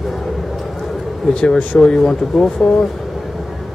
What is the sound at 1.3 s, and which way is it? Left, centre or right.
Speech, left.